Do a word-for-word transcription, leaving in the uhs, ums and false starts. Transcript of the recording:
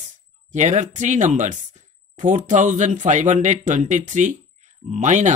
Here are three numbers, four thousand five hundred twenty-three minus.